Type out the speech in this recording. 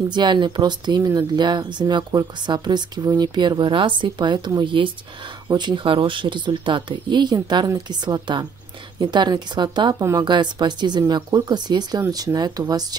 Идеальный просто именно для замиокулькаса. Опрыскиваю не первый раз, и поэтому есть очень хорошие результаты. И янтарная кислота. Янтарная кислота помогает спасти замиокулькас, если он начинает у вас